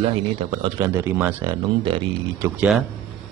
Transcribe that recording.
Ini dapat orderan dari Mas Hanung dari Jogja.